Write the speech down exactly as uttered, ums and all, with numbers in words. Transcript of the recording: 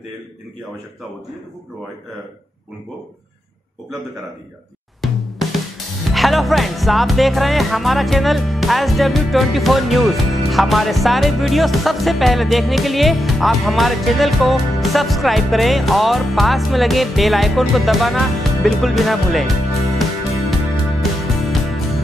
तेल इनकी आवश्यकता होती है तो वो प्रोवाइड उनको उपलब्ध करा दी जाती है। हेलो फ्रेंड्स, आप देख रहे हैं हमारा channel S W twenty four news. हमारे सारे वीडियो सबसे पहले देखने के लिए आप हमारे चैनल को सब्सक्राइब करें और पास में लगे बेल आइकन को दबाना बिल्कुल भी ना भूलें।